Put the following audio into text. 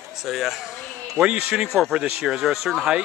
So yeah. What are you shooting for this year? Is there a certain height?